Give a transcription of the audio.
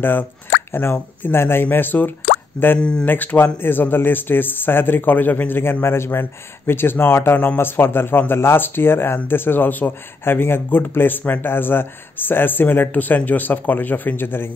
In NIE Mysore. Then next one is on the list is Sahyadri College of Engineering and Management, which is now autonomous from the last year, and this is also having a good placement as similar to St. Joseph College of Engineering.